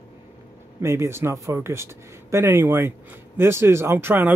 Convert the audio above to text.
Maybe it's not focused. But anyway, this is, I'll try and